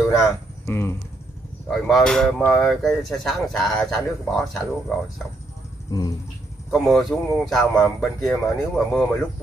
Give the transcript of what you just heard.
Nè. Ừ. Rồi mơ cái sáng xả nước bỏ xả lúa rồi xong. Ừ. Có mưa xuống sao mà bên kia mà nếu mà mưa mà lúc.